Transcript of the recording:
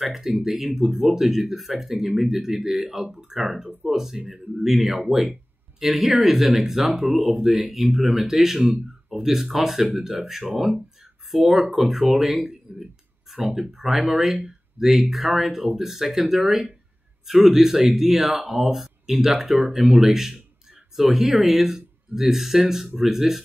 Affecting the input voltage is affecting immediately the output current, of course, in a linear way. And here is an example of the implementation of this concept that I've shown for controlling from the primary the current of the secondary through this idea of inductor emulation. So here is the sense resistor.